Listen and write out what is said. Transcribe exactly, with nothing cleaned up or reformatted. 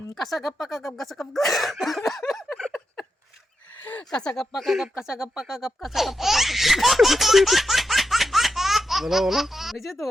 কাঁচা গাপ পাকা গাপ গাছা গাপ কাঁচা গাপ পাকা গাপ কাঁচা গাপ পাকা গাপ কাঁচা গাপ পাকা গাপ। বলো বলো। হয়েছে তো।